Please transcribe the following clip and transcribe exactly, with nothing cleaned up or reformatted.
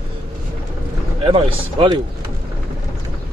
É nóis, valeu!